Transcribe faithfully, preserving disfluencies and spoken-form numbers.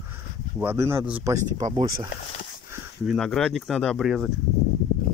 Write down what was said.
Воды надо запасти побольше. Виноградник надо обрезать.